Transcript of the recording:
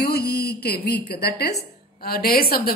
WEEK, week, that is days of the